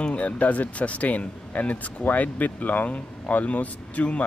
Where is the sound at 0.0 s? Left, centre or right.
Left.